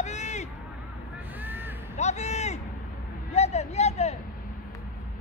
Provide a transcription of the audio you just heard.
Dawid! Dawid! Jeden, jeden!